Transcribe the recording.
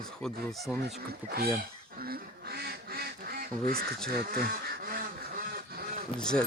Сходило сонечко, поки я вискочила, то вже.